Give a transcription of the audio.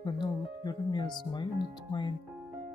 Abone olup yorum yazmayı unutmayın.